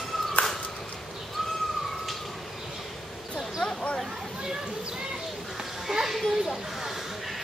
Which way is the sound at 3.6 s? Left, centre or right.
Left.